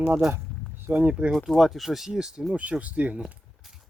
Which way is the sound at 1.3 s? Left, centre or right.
Centre.